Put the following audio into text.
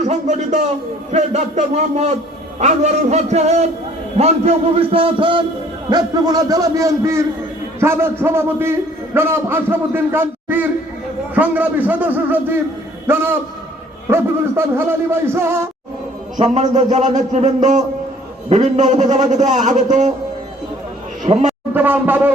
সংগঠিত সেই ডাক্তার মোহাম্মদ আনোয়ারুল হক সাহেব মঞ্চে উপবিষ্ট আছেন। নেত্রকোনা জেলা বিএনপির সাবেক সভাপতি জনাব আশরাফুদ্দিন কান্তির সংগ্রামী সদস্য সচিব জনাব রফিকুল ইসলাম হেলালি ভাই সহ সম্মানিত জেলা নেতৃবৃন্দ, বিভিন্ন উপজেলা থেকে আগত সম্মানিত বাবু।